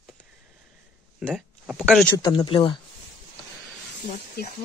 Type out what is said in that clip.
Да? А покажи, что ты там наплела.